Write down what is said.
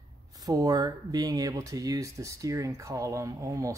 for being able to use the steering column almost